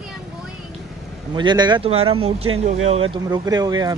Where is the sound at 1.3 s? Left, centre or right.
Centre.